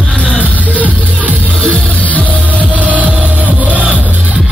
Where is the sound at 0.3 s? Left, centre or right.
Left.